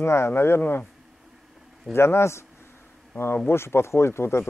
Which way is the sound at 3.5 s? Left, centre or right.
Left.